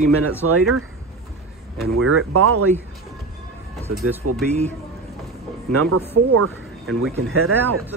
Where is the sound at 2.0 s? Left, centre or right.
Right.